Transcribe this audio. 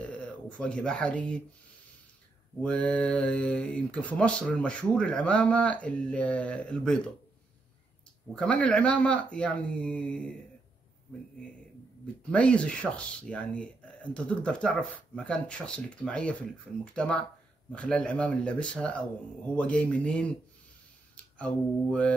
وفي وجه بحري. ويمكن في مصر المشهور العمامة البيضاء. وكمان العمامة يعني بتميز الشخص، يعني أنت تقدر تعرف مكانة الشخص الاجتماعية في المجتمع من خلال العمامة اللي لابسها، أو هو جاي منين، أو.